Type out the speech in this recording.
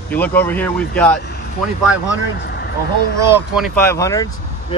You look over here, we've got 2500s, a whole row of 2500s. We